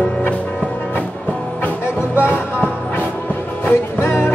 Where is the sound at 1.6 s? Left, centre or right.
Left.